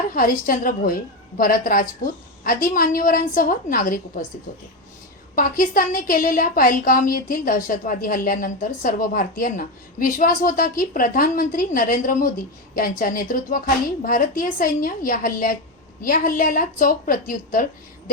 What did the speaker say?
हरिश्चंद्र भोये, भरत राजपूत आदी मान्यवरांसह नागरिक उपस्थित होते. पाकिस्तानने केलेल्या पहलगाम येथील दहशतवादी हल्ल्यानंतर सर्व भारतीयांना विश्वास होता की प्रधानमंत्री नरेंद्र मोदी यांच्या नेतृत्वाखाली भारतीय सैन्य या हल्ल्याला चोख प्रत्युत्तर.